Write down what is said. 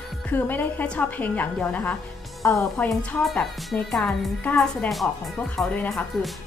คือไม่ได้แค่ชอบเพลงอย่างเดียวนะคะพอยังชอบแบบในการกล้าแสดงออกของพวกเขาด้วยนะคะ คือ